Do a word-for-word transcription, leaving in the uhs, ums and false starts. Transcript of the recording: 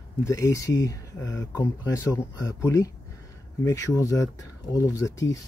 The A C uh, compressor uh, pulley. Make sure that all of the teeth.